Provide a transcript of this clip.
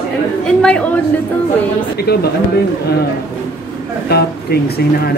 In my own little ways. Ikaw ba, ano ba yung top things na hinahanap?